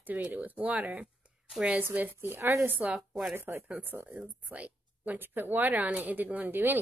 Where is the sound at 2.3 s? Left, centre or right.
Right.